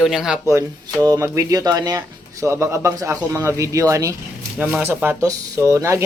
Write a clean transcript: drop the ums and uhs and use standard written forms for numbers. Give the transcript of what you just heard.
Niyang hapon. So mag-video ta niya. So abang-abang sa ako mga video ani nga mga sapatos. So naagi.